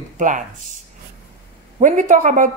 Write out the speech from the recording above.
Plants. When we talk about